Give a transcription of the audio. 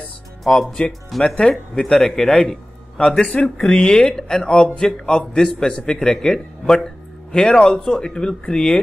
sObject method with a record ID. Now this will create an object of this specific record, but here also it will create